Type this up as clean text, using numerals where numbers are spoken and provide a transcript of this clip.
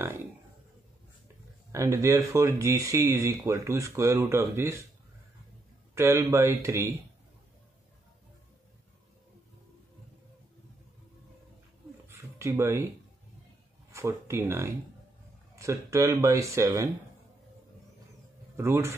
9, and therefore GC is equal to square root of this 12 by 3, 50 by 49. So 12 by 7 root.